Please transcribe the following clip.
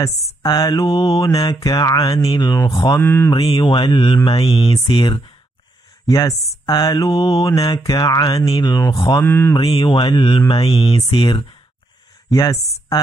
Yas'alunaka 'anil khamri wal maisir. Yas'alunaka 'anil khamri wal maisir.